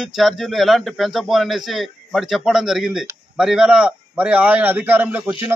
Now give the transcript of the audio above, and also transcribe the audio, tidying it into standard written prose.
ఛార్జీలు ఎలాంటి పెంచబోననేసి మరి చెప్పడం జరిగింది. మరి ఈవేళ మరి ఆయన అధికారంలోకి వచ్చిన